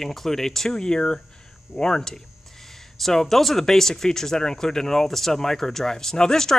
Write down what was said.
Include a 2-year warranty. So those are the basic features that are included in all the Submicro drives. Now this drive